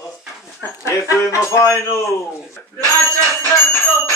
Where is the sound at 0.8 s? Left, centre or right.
Left.